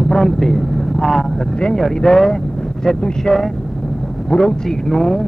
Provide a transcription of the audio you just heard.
Fronty a zřejmě lidé v přetuše budoucích dnů.